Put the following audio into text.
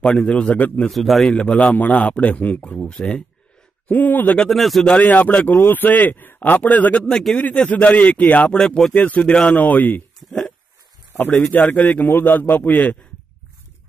આપવાની જરૂર. જગતને સુધારી ભલા મણા આપણે શું કરવું છે? હું જગતને સુધારી આપણે કરવું છે? આપણે જગતને કેવી રીતે સુધારીએ કે આપણે પોતે જ સુધર્યા ન હોય? આપણે વિચાર કરીએ કે મૂળદાસ બાપુએ